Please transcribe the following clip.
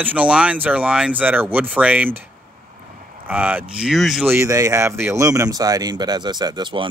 Conventional lines are lines that are wood framed. Usually they have the aluminum siding, but as I said, this one